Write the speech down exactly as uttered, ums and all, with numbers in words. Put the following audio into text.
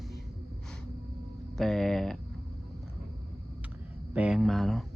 แต่แปลงมาเนาะ